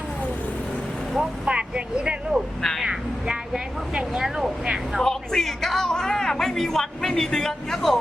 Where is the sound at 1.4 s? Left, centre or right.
Right.